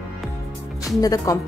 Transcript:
சின்னதாக.